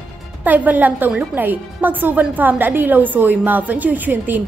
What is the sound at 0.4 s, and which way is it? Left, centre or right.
A woman's voice, right.